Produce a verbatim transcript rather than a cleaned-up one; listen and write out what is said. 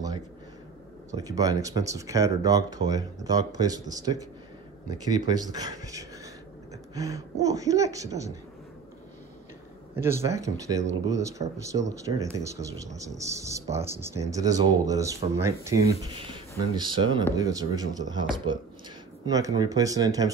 Like, it's like you buy an expensive cat or dog toy. The dog plays with the stick, and the kitty plays with the garbage. Whoa, he likes it, doesn't he? I just vacuumed today, little boo. This carpet still looks dirty. I think it's because there's lots of spots and stains. It is old. It is from nineteen ninety-seven. I believe it's original to the house, but I'm not gonna replace it anytime